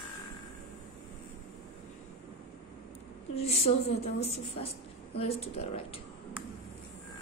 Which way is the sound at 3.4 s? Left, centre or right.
Centre.